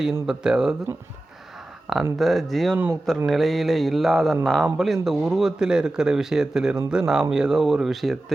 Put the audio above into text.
இன்பத்தை, அதாவது அந்த ஜீவன் முக்தர் நிலையிலே இல்லாத நாம்பல் இந்த உருவத்தில் இருக்கிற விஷயத்திலிருந்து நாம் ஏதோ ஒரு விஷயத்தை